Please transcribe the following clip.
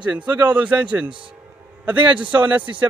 Engines. Look at all those engines. I think I just saw an SD7.